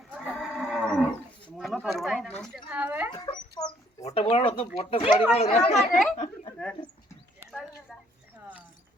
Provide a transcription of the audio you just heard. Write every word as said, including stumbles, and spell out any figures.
Pot बोलावं pot.